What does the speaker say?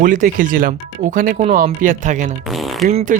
গলিতে খেলছিলাম, ওখানে কোনো আম্পায়ার থাকে না। কিন্তু।